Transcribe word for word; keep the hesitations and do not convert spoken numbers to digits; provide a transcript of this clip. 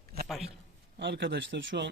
Başla. Arkadaşlar, şu an.